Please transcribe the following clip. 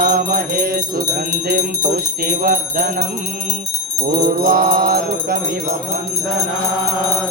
Mahe సుగంధిం పుష్టివర్ధనం పూర్వారుకమివ బంధనా.